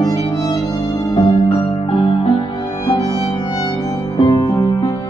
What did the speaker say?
(no speech)